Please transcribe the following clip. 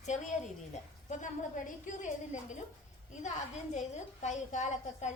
ചെറിയ രീതിയിൽ. ഇപ്പം നമ്മൾ പെഡിക്യൂർ ചെയ്തില്ലെങ്കിലും ഇതാദ്യം ചെയ്ത് കൈ കാലൊക്കെ.